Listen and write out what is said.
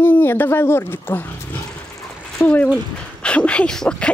Не-не, давай лордику. Ой, он, она его.